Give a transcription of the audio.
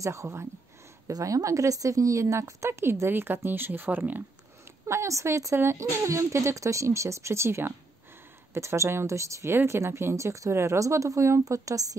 Zachowań. Bywają agresywni, jednak w takiej delikatniejszej formie. Mają swoje cele i nie lubią, kiedy ktoś im się sprzeciwia. Wytwarzają dość wielkie napięcie, które rozładowują podczas